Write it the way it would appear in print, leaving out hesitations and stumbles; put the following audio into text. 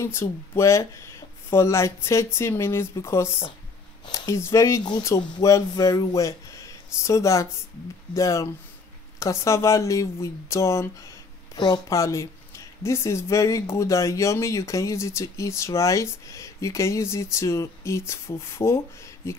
To boil for like 30 minutes because it's very good to boil very well so that the cassava leaf will done properly. This is very good and yummy. You can use it to eat rice, you can use it to eat fufu, you